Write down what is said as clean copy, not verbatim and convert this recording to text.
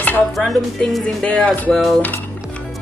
Have random things in there as well.